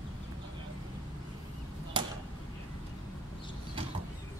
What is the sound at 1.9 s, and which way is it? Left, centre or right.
Arrow, centre.